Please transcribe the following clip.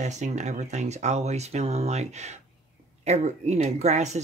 Obsessing over things, always feeling like grass is